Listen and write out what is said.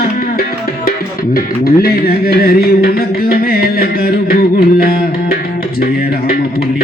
முல்லை நகரறி உனக்கு மேல கருப்பு குல்லா ஜெயராம புள்ளி.